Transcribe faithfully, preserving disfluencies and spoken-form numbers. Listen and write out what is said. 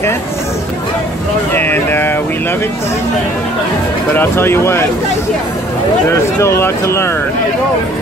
Tents, and uh, we love it. But I'll tell you what, there's still a lot to learn.